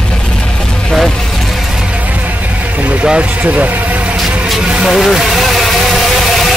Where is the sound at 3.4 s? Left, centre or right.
Right.